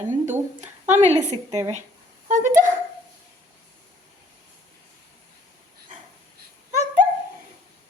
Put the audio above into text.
ಬಂದು ಆಮೇಲೆ ಸಿಗ್ತೇವೆ. ಆಗುತ್ತಾ? ಆಗ್ತಾ?